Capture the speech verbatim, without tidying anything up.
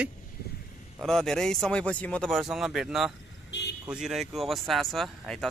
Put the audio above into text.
र धेरै समयपछि म तपाईँहरूसँग भेट्न खोजिरहेको अवस्था छ है त।